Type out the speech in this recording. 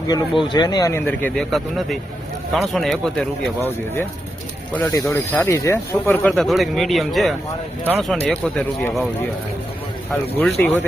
ગયેલું બહુ છે નહીં આની અંદર, કે દેખાતું નથી. 371 રૂપિયા ભાવ થયો છે. ક્વોલિટી થોડીક સારી છે, સુપર કરતાં થોડીક મીડિયમ છે. 371 રૂપિયા ભાવ થયો. હાલ ગુલટી હોતી.